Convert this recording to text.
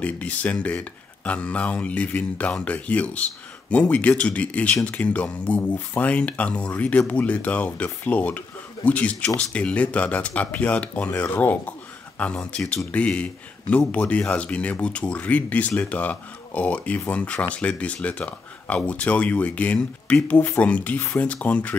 They descended and now living down the hills. When we get to the ancient kingdom, we will find an unreadable letter of the flood, which is just a letter that appeared on a rock. And until today, nobody has been able to read this letter or even translate this letter. I will tell you again, people from different countries.